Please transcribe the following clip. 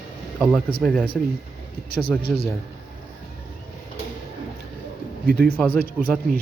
Allah kısmet ederse bir gideceğiz, bakacağız yani. Videoyu fazla uzatmayacağım.